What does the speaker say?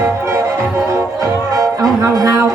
เอาฮาวๆ